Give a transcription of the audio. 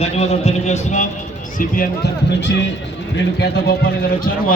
ధన్యవాదాలు తెలియజేస్తున్నాం. సిపిఎం తరపు నుంచి వీళ్ళు కేత గోపాల్ గారు వచ్చారు.